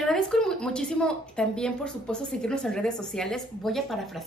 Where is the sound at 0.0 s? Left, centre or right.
Centre.